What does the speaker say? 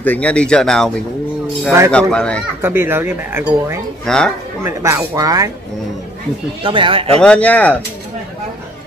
Tính nhá, đi chợ nào mình cũng gặp bà này. Có bị lâu đi mẹ gối. Hả? Có mẹ bảo quá. Ừ. Cảm ơn nhá.